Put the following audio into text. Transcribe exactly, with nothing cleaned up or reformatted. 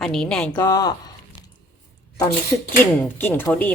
อันนี้แนนก็ ตอนนี้คือกลิ่นกลิ่นเขาดี